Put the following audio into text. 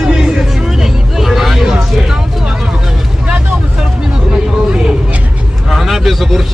Она без огурца.